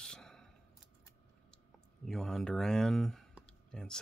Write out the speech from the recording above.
Johan Duran and